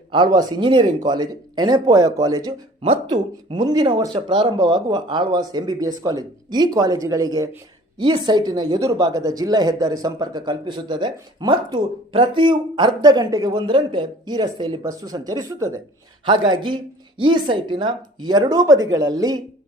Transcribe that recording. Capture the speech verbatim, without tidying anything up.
Alva's engineering college, Yenepoya college ಮತ್ತು ಮುಂದಿನ ವರ್ಷ ಪ್ರಾರಂಭವಾಗುವ Alva's M B B S college. ಈ ಕಾಲೇಜುಗಳಿಗೆ ಈ ಸೈಟಿನ ಎದುರು ಭಾಗದ ಜಿಲ್ಲಾ ಹೆದ್ದಾರಿ ಸಂಪರ್ಕ ಕಲ್ಪಿಸುತ್ತದೆ ಮತ್ತು ಪ್ರತಿ ಅರ್ಧ ಗಂಟೆಗೆ ಒಂದರಂತೆ ಈ ರಸ್ತೆಯಲ್ಲಿ ಬಸ್ಸು ಸಂಚರಿಸುತ್ತದೆ. ಹಾಗಾಗಿ ಈ ಸೈಟಿನ ಎರಡೂ ಬದಿಗಳಲ್ಲಿ.